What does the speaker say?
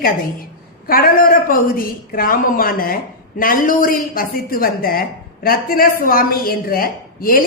கதை. கடலோர பகுதி கிராமமான நல்லூரில் வசித்து வந்த ரத்தினசுவாமி என்ற எளிய